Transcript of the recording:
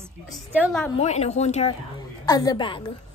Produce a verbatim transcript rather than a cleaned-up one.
Still a lot more in a whole entire other bag.